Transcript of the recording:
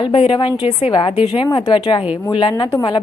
भैरवांची सेवा अतिशय महत्त्वाची आहे. मुलांना तुम्हाला.